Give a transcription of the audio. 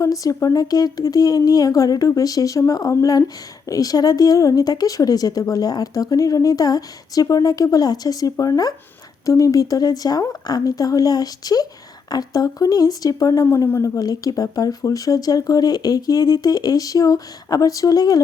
শ্রীপর্ণাকে দিয়ে নিয়ে ঘরে ঢুকবে সেই সময় অম্লান ইশারা দিয়ে রনিতাকে সরে যেতে বলে। আর তখনই রনিতা শ্রীপর্ণাকে বলে, আচ্ছা শ্রীপর্ণা তুমি ভিতরে যাও, আমি তাহলে আসছি। আর তখনই শ্রীপর্ণা মনে মনে বলে, কি ব্যাপার, ফুলশয্যার ঘরে এগিয়ে দিতে এসেও আবার চলে গেল।